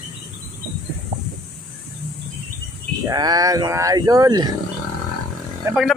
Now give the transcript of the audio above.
Yan mga idol. Pag